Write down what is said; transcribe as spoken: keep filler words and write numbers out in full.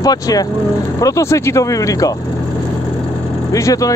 Opačně. Proto se ti to vyvlíká. Víš, že to není.